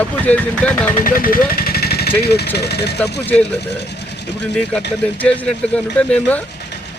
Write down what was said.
తప్పు చేసింటే నా మీద మీరు చేయవచ్చు, నేను తప్పు చేయలేదు. ఇప్పుడు నీకు అట్లా నేను చేసినట్టుగా ఉంటే నేను.